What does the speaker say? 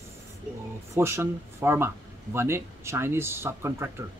Fosun pharma भन्ने Chinese सब contractor.